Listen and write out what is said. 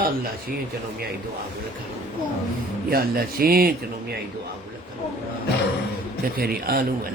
အလ္လာဟ်ရှင် ကျွန်တော်များ၏ဒူအာကို လက်ခံတော်မူပါ။ ယာအလ္လာဟ်ရှင် ကျွန်တော်များ၏ဒူအာကို လက်ခံတော်မူပါ။ ခက်ခဲတွေအားလုံးကို။